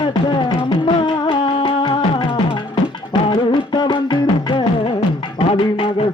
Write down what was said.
அம்மா பாலூத்த வந்திருக்க பாவி மக.